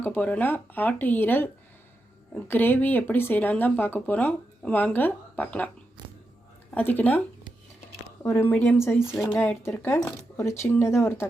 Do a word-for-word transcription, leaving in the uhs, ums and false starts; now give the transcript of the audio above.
பார்க்க போகிறோன்னா ஆட்டு ஈரல் கிரேவி எப்படி செய்யலான்னு தான் பார்க்க போகிறோம். வாங்க பார்க்கலாம். அதுக்கு நான் ஒரு மீடியம் சைஸ் வெங்காயம் எடுத்திருக்கேன். ஒரு சின்னதாக ஒரு தக்காளி.